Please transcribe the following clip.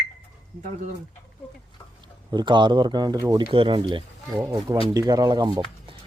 ഒരു കാറ് തുറക്കാനായിട്ട് ഓടി കയറാണ്ടില്ലേ, ഓക്ക് വണ്ടി കയറാനുള്ള കമ്പം.